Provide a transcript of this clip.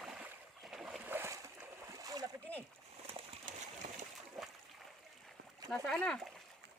Oh, lapit ini. Nasaan na?